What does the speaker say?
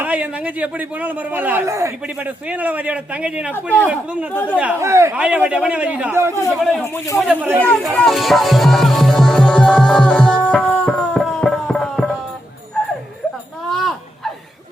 என் தங்கச்சி எப்படி போனாலும் பரவாயில்ல, இப்படிப்பட்ட சுயநலவாதியோட தங்கச்சி நான் கூட்டிட்டு போய் குடும்பம் நடத்துறதுக்கு வாயை வட்டி அவனே வச்சுட்டான். இவ்வளவு மூஞ்ச மூஞ்ச பாரு. அம்மா.